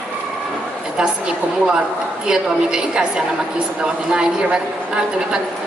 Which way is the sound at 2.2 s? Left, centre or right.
Centre.